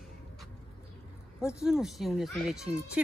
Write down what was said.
Bă, tu nu știi unde sunt vecinii. Ce